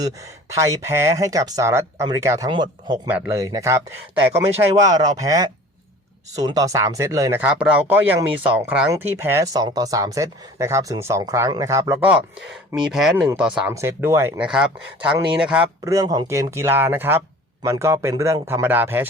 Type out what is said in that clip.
ไทยแพ้ให้กับสหรัฐอเมริกาทั้งหมด 6 แมตช์เลยนะครับ แต่ก็ไม่ใช่ว่าเราแพ้0ต่อ3เซตเลยนะครับ เราก็ยังมี 2 ครั้งที่แพ้2ต่อ3เซตนะครับถึง 2 ครั้งนะครับ แล้วก็มีแพ้1ต่อ3เซตด้วยนะครับ ทั้งนี้นะครับเรื่องของเกมกีฬานะครับ มันก็เป็นเรื่องธรรมดาแพ้